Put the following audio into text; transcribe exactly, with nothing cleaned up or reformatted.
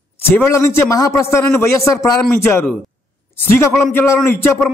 చేవెళ్ల నుంచే మహాప్రస్థానాన్ని వైఎస్ఆర్ ప్రారంభించారు. శ్రీకాకుళం జిల్లాలోని ఇచ్చాపురం.